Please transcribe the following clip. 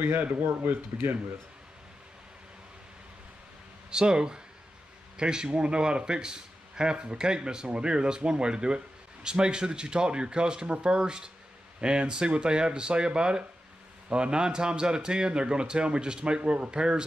We had to work with to begin with. So, in case you want to know how to fix half of a cake missing on a deer, that's one way to do it. Just make sure that you talk to your customer first and see what they have to say about it. 9 times out of 10, they're going to tell me just to make what repairs.